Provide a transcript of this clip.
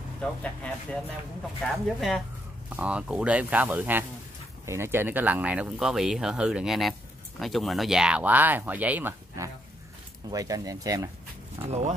Chỗ chặt hẹp thì anh em cũng thông cảm giúp nha. Củ đế cũng khá bự ha. Thì nó trên cái lần này nó cũng có bị hư rồi nghe anh em. Nói chung là nó già quá, hoa giấy mà. Nè, quay cho anh em xem nè. Lũa.